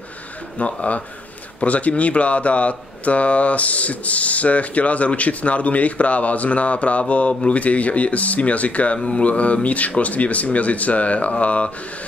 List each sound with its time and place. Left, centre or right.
0.6 s speech: left